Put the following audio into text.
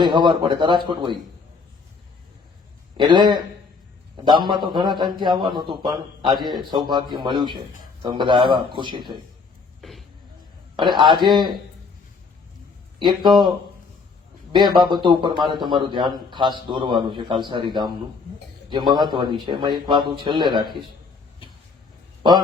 હવાર પડે તો રાજકોટ હોય. એટલે ગામમાં તો ઘણા ટાઈમથી આવવાનું હતું, પણ આજે સૌભાગ્ય મળ્યું છે, તમે બધા આવ્યા, ખુશી થઈ. અને આજે એક બે બાબતો ઉપર મારે તમારું ધ્યાન ખાસ દોરવાનું છે કાલસારી ગામનું, જે મહત્વની છે. એમાં એક વાત હું છેલ્લે રાખીશ. પણ.